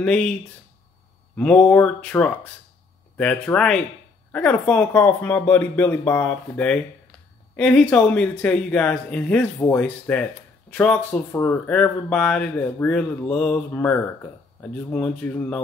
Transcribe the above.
Needs more trucks. That's right. I got a phone call from my buddy Billy Bob today, and he told me to tell you guys in his voice that trucks are for everybody that really loves America. I just want you to know.